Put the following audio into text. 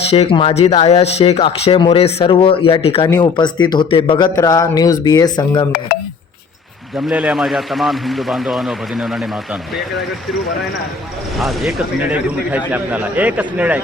शेख, माजिद आयाज शेख, अक्षय मोरे सर्व या ठिकाणी उपस्थित होते. बघत रहा news BA Sangamner. जमलेल्या माझ्या तमाम हिंदू बांधवांनो, भगिनींनो आणि मातांनो, आज एकच निर्णय घेऊन उठायचे आपल्याला, एकच निर्णय.